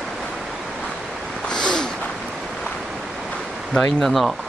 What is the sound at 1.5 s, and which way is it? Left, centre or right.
Snort, centre.